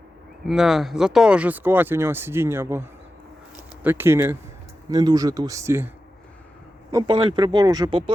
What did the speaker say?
Да, зато жорсткуваті у нього сидіння, бо такі не дуже товсті. Ну, панель прибору вже.